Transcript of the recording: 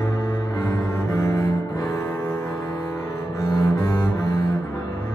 (no speech)